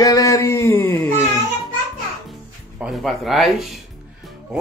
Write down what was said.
Galerinha. Olha pra trás.